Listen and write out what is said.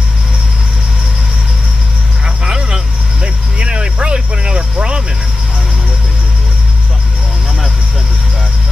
I don't know. They probably put another prom in it. I don't know what they did to it. Something's wrong. I'm gonna have to send this back.